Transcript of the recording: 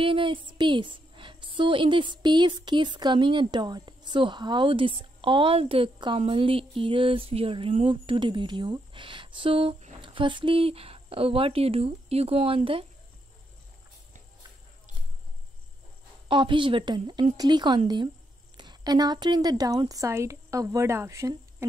In a space. So in the space case coming a dot. So how this all the commonly errors we are removed to the video. So firstly, what you do, you go on the Office button and click on them, and after in the downside a word option and